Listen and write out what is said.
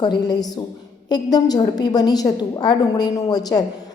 કરી લઈશું. એકદમ ઝડપી બની જતું આ ડુંગળીનું અચાર.